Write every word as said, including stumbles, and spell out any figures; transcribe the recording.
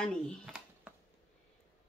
Honey.